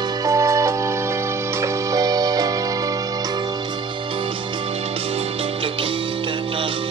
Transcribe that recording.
Nakita na.